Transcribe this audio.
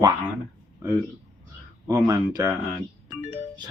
วางนะ ว่ามันจะ